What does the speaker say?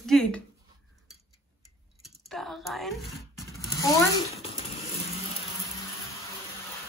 Geht. Da rein. Und.